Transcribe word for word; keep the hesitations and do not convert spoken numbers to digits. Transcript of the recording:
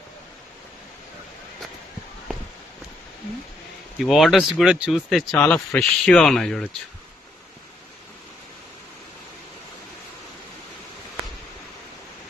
ఈ వాటర్స్ కూడా చూస్తే చాలా ఫ్రెష్గా ఉన్నాయి చూడొచ్చు.